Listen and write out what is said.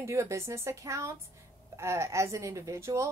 Do a business account as an individual.